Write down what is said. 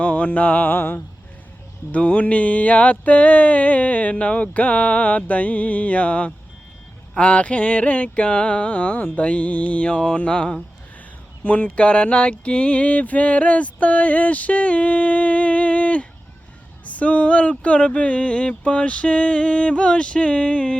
না। দুনিয়াতে নৌকা দাইয়া আখেরে কাদাইও না। মুনকার নাকি ফেরেশতা এসে সুয়াল করবে পাশে বসে।